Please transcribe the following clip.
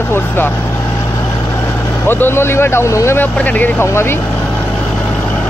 Force का, और दोनों लीवर डाउन होंगे। मैं ऊपर चढ़ के दिखाऊंगा अभी।